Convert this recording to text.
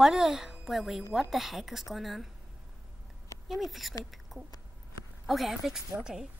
Wait, what the heck is going on? Let me fix my pickle. Okay, I fixed it, okay.